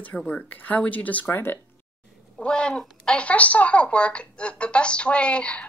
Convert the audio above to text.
Her work, how would you describe it? When I first saw her work, the best way